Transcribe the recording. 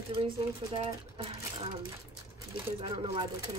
The reasoning for that, because I don't know why they put